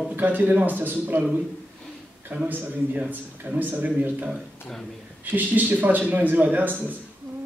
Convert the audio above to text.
Păcatele noastre asupra Lui, ca noi să avem viață, ca noi să avem iertare. Amin. Și știți ce facem noi în ziua de astăzi?